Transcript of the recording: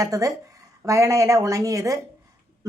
വയണയില ഉണങ്ങിയത്.